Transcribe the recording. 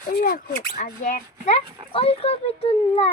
এই দেখো, আগে একটা ওলকপি তুললাম।